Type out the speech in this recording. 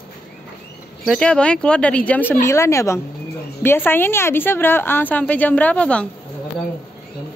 Berarti abangnya keluar dari jam 9 ya, Bang? Biasanya nih habisnya sampai jam berapa, Bang? Kadang-kadang jam.